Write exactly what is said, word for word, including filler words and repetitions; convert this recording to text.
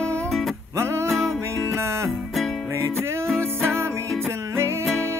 Malamina le tu sami tele.